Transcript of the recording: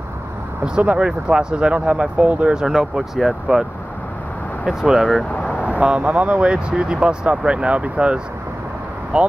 I'm still not ready for classes. I don't have my folders or notebooks yet, but it's whatever. I'm on my way to the bus stop right now because all